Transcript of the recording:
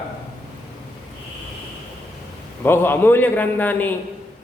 బహు అమూల్య గ్రంథాన్ని.